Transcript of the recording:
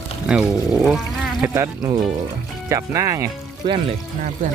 โอ้โหไอ้ตัดโอ้โหจับหน้าไง เพื่อนเลยหน้าเพื่อน